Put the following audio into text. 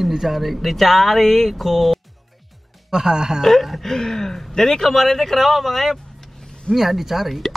Dicari. Dicari ku. Jadi kemarin teh kenapa Mang Aep? Iya, dicari.